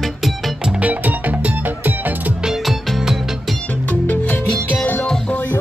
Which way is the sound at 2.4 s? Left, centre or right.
Centre.